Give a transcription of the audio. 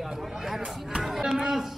Mas.